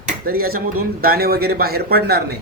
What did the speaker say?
तरी याच्यामधून दाणे वगैरे बाहेर पडणार नाही.